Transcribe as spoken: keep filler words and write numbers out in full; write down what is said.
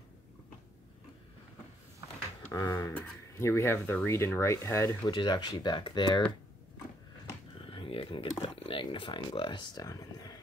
Um, here we have the read and write head, which is actually back there. Maybe I can get the magnifying glass down in there.